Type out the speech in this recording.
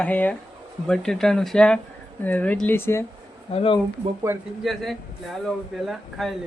છે બટેટાનું શાક અને રોટલી છે. હાલો, બપોર થઈ ગયા છે એટલે હાલો પહેલાં ખાઈ લે.